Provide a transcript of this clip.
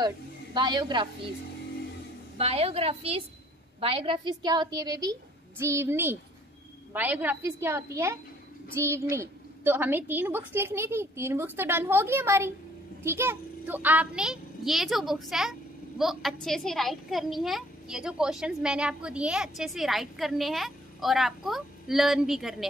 Biographies. Biographies क्या होती है बेबी? जीवनी। बायोग्राफीज क्या होती है? जीवनी। तो हमें 3 बुक्स लिखनी थी, 3 बुक्स तो डन होगी हमारी, ठीक है। तो आपने ये जो बुक्स है वो अच्छे से राइट करनी है, ये जो क्वेश्चंस मैंने आपको दिए हैं अच्छे से राइट करने हैं और आपको लर्न भी करने हैं।